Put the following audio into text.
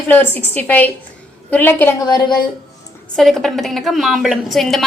Flower 65, உருளைக்கிழங்கு வறுவல். So அதுக்கப்புறம் பார்த்தீங்கன்னாக்கா மாம்பழம். ஸோ இந்த